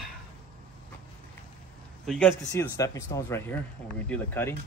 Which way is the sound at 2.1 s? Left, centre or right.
Centre.